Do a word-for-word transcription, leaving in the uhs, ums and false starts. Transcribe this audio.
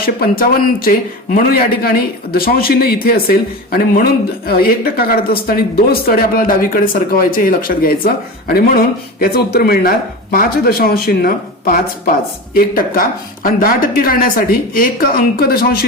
पंचावन्नचे, म्हणून या ठिकाणी दशांश चिन्ह इथे असेल आणि म्हणून एक टक्का काढत असताना दोन स्थळे आपल्याला डावीकडे सरकवायचे हे लक्षात घ्यायचं आणि म्हणून याचं उत्तर मिळणार पाच दशांश चिन्ह पाच पाच, एक टक्का. आणि दहा टक्के काढण्यासाठी एक अंक दशांश.